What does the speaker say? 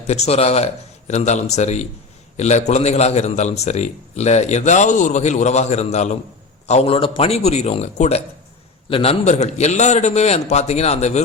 பெற்றோராக இருந்தாலும் சரி, இல்லை குழந்தைகளாக இருந்தாலும் சரி, இல்லை ஏதாவது ஒரு வகையில் உறவாக இருந்தாலும், அவங்களோட பணிபுரிகிறவங்க கூட, இல்லை நண்பர்கள், எல்லாரிடமே அந்த பார்த்தீங்கன்னா அந்த.